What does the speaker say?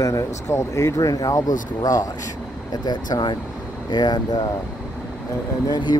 And it was called Adrian Alba's Garage at that time. And then he